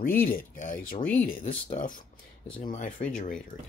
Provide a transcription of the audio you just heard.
Read it, guys. Read it. This stuff is in my refrigerator.